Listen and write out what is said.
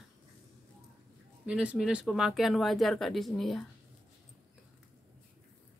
Minus-minus pemakaian wajar Kak di sini ya.